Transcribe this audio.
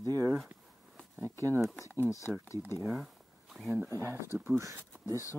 There, I cannot insert it there, and I have to push this.